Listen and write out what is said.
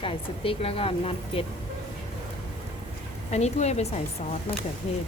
ไก่ stick แล้วก็นักเก็ต อันนี้ถ้วยไปใส่ซอสมะเขือเทศ